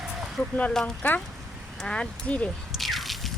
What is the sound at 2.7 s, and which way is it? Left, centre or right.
Drip, centre.